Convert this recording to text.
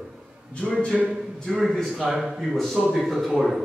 During his time, he was so dictatorial.